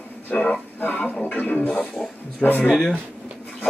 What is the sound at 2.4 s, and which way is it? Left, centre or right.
Speech, centre.